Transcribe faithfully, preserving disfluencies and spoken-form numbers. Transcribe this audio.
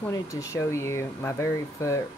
Wanted to show you my very